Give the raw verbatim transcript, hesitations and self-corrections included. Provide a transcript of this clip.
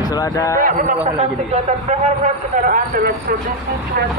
Sudah ada Tidak melaksanakan lagi nih. Kegiatan bongkar muat kendaraan dalam kondisi cuaca.